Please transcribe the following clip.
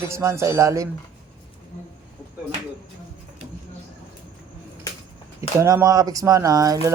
Kapiksman sa ilalim. Ito na mga kapiksman,